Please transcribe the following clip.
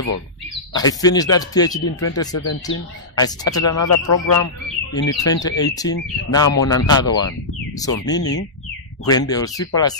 I finished that PhD in 2017. I started another program in 2018. Now I'm on another one. So meaning, when the Ollsipolis